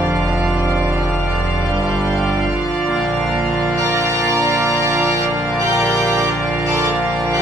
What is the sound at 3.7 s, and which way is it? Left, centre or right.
Organ, right.